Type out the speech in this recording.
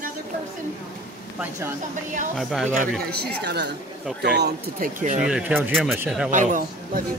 Another person? Bye, John. Somebody else? Bye-bye, I love you. She's got a dog to take care of. See you. Tell Jim I said hello. I will. Love you.